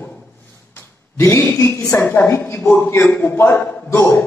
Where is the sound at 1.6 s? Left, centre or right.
Left.